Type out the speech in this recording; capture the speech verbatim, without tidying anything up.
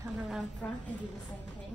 Come around front and do the same thing.